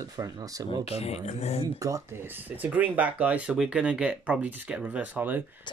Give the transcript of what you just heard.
At the front. That's it. Well done, man. And then you got this. It's a greenback, guys, so we're going to probably just get reverse holo.